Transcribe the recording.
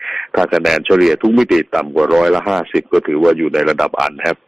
ถ้าคะแนนเฉลี่ยทุกมิติต่ำกว่า50%ก็ถือว่าอยู่ในระดับ unhappy.